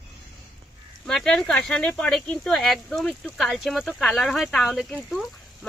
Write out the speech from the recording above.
Mutton কষানোর পরে কিন্তু একদম একটু কালচে মতো কালার হয়, তাহলে কিন্তু।